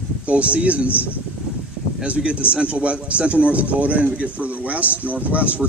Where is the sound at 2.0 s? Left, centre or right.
Right.